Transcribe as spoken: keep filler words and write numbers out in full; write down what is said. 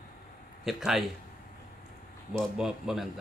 เห็ดไข่ บ่บ่บ่แม่น